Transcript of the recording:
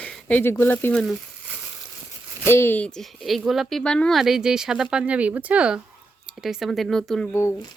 এই যে গোলাপি বানু, এই যে এই গোলাপি বানু আর এই যে সাদা পাঞ্জাবি, বুঝছো? এটা হচ্ছে আমাদের নতুন বউ।